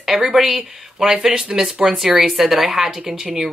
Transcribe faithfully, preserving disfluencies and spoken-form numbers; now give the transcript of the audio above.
Everybody, when I finished the Mistborn series, said that I had to continue